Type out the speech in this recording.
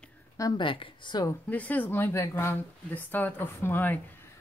I'm back. So this is my background, the start of my